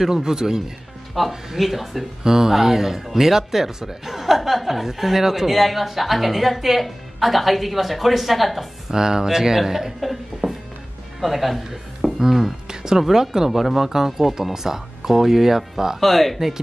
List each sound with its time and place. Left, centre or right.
0.0 s speech: centre
8.9 s speech: centre
12.6 s music: centre
13.0 s speech: centre
16.0 s speech: centre